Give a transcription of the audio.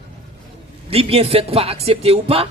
Li byen fèt pa aksepte ou pa.